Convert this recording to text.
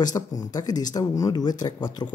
Questa punta che dista 1, 2, 3, 4.